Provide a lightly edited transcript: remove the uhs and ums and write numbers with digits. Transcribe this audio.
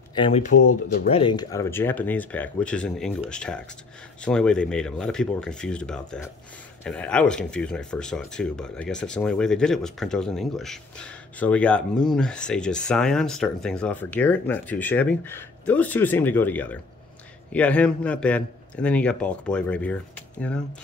And we pulled the red ink out of a Japanese pack, which is in English text. It's the only way they made them. A lot of people were confused about that. And I was confused when I first saw it too, but I guess that's the only way they did it was print those in English. So we got Moonsage's Scion starting things off for Garrett. Not too shabby. Those two seem to go together. You got him, not bad. And then you got Bulk Boy right here, you know?